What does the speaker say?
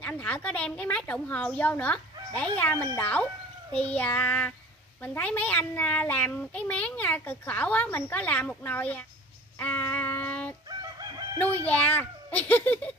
Anh thợ có đem cái máy trộn hồ vô nữa để mình đổ. Thì mình thấy mấy anh làm cái máng cực khổ á, mình có làm một nồi nuôi gà.